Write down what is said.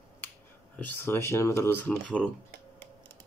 Jeszcze 127 metrów do semaforu.